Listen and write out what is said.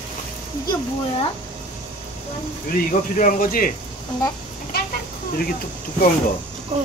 이게 뭐야? 유리 이거 필요한 거지? 근데? 이렇게 두꺼운 거.